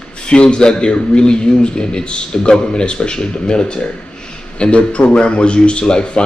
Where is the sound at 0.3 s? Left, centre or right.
Left.